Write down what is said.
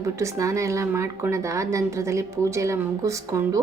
ಬಿಟ್ಟು ಸ್ನಾನ ಎಲ್ಲ ಮಾಡ್ಕೊಂಡು ಅದಾದ ನಂತರದಲ್ಲಿ ಪೂಜೆ ಎಲ್ಲ ಮುಗಿಸ್ಕೊಂಡು.